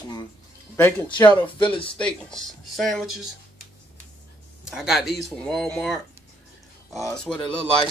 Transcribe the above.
Bacon cheddar Philly steak sandwiches. I got these from Walmart. That's what it look like.